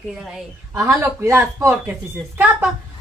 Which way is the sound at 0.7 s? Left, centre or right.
Right.